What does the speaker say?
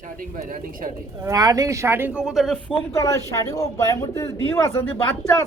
শার্টিং ভাই, running শার্টিং। Running শার্টিং কবুতর, foam colour শার্টিং। ও ভাইয়ের মধ্যে ডিম আছে, বাচ্চা।